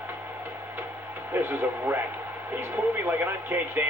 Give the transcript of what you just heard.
This is a wreck. He's moving like an uncaged animal.